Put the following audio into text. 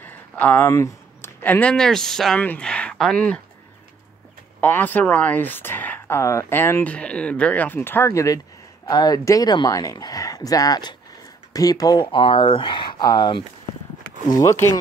And then there's unauthorized and very often targeted data mining that people are looking.